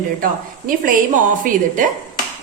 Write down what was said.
കേട്ടോ. ഇനി flame off ചെയ്തിട്ട്